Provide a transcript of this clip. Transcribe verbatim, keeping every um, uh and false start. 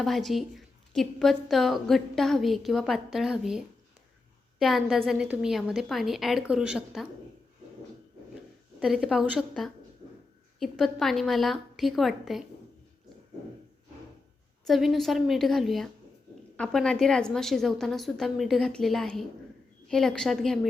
भाजी कितपत घट्ट हवी आहे किंवा पातळ हवी आहे त्या अंदाजाने तुम्ही यामध्ये पाणी ॲड करू शकता. तर इथे पाहू शकता इतपत पाणी मला ठीक वाटतंय. चवीनुसार मीठ घालूया. आपण आधी राजमा शिजवताना सुद्धा मीठ घातलेलं आहे, हे लक्षात घ्या. मीठ.